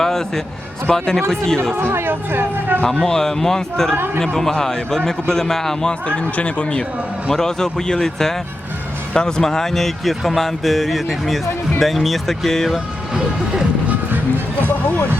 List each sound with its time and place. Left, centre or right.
0.0 s a man's voice: centre
1.7 s speech: right
3.0 s speech: centre
3.9 s speech: right
4.4 s speech: centre
5.9 s speech: left; by 12.8 s centre
13.8 s music: right